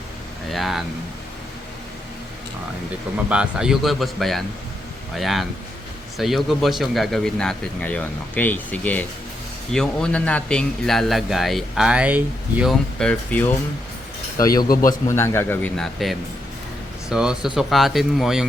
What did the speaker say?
Ayan. Oh, hindi ko mabasa. Hugo Boss ba yan? Ayan. So, Hugo Boss yung gagawin natin ngayon. Okay, sige. Yung una nating ilalagay ay yung perfume. So, Hugo Boss muna ang gagawin natin. So, susukatin mo yung